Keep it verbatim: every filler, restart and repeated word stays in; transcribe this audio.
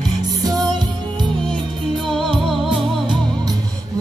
水。